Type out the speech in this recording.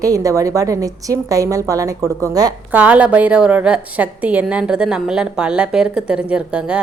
இந்த வழிபாடு நிச்சயம் கைமேல் பலனை கொடுக்குங்க. கால பைரவரோட சக்தி என்னன்றது நம்மள பல பேருக்கு தெரிஞ்சிருக்குங்க.